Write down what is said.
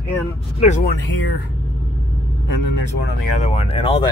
And there's one here, and then there's one on the other one, and all that.